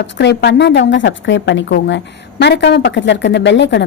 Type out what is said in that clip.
Subscribe பண்ணாதவங்க subscribe பண்ணிக்கோங்க. மறக்காம பக்கத்துல இருக்க அந்த பெல் ஐக்கானை.